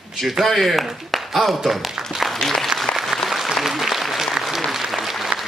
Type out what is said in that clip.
Читає автор.